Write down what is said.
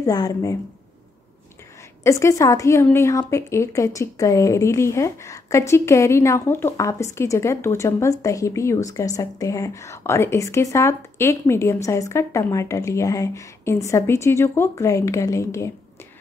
Jar में। इसके साथ ही हमने यहाँ पे एक कच्ची कैरी ली है। कच्ची कैरी ना हो तो आप इसकी जगह 2 चम्मच दही भी यूज़ कर सकते हैं। और इसके साथ एक मीडियम साइज़ का टमाटर लिया है। इन सभी चीज़ों को ग्राइंड कर लेंगे।